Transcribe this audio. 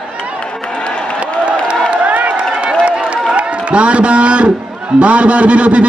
বারবার বারবার বিরতি।